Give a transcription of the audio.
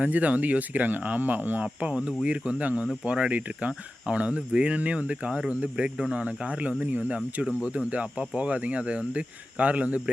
ரஞ்சிதா வந்து யோசிக்கிறாங்க, ஆமாம் உன் அப்பா வந்து உயிருக்கு வந்து அங்கே வந்து போராடிட்டு இருக்கான், அவனை வந்து வேணும்னே வந்து கார் வந்து பிரேக் டவுன் ஆன காரில் வந்து நீ வந்து அமுச்சு விடும்போது வந்து அப்பா போகாதீங்க, அதை வந்து காரில் வந்து.